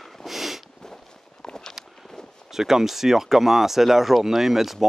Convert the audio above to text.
C'est comme si on recommençait la journée, mais du bon.